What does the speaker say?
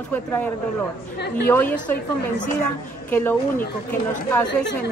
Fue traer dolor. Y hoy estoy convencida que lo único que nos hace